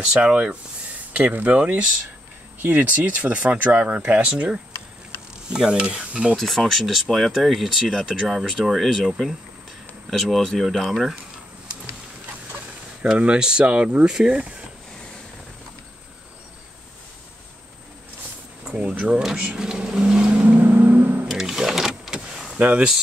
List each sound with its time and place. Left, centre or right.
0.0 s speech: centre
1.1 s speech: right
5.5 s speech: centre
6.3 s speech: centre
13.0 s speech: right
18.6 s speech: centre
20.5 s vehicle: right
21.3 s sewing machine: centre
22.6 s speech: right